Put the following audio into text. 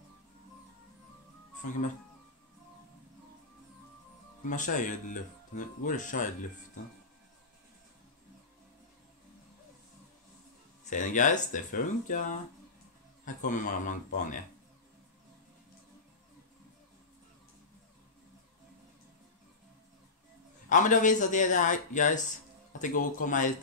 Fan kan man köra i luften? Går det att köra i luften? Ser ni guys, det funkar. Här kommer man bara ner. Ja, men det har visat er det här guys. Att det går att komma hit.